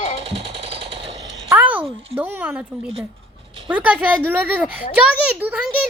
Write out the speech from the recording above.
아우, 너무 많아, 좀비들. 구독과 좋아요 눌러주세요. 저기 눈 한 개.